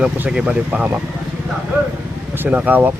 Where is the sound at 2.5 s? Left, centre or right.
Right.